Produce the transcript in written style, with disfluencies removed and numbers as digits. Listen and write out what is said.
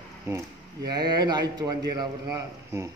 ಏನಾಯಿತು ಅಂದಿರ ಅವ್ರನ್ನ.